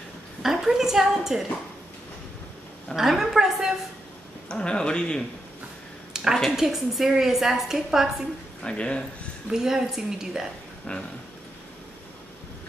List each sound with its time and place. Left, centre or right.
0.4 s a woman's voice: centre
3.0 s a woman's voice: centre
4.5 s speech: centre
6.1 s a woman's voice: centre
8.6 s speech: centre
9.5 s a woman's voice: centre
10.9 s speech: left